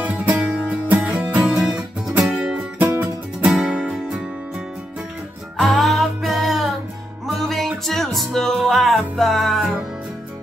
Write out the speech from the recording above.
I've been moving too slow, I find.